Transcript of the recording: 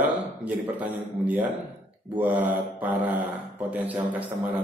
Menjadi pertanyaan kemudian buat para potensial customer.